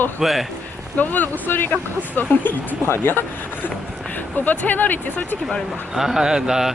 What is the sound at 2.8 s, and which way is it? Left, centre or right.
Speech, left.